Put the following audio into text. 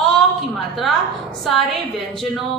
औ की मात्रा सारे व्यंजनों।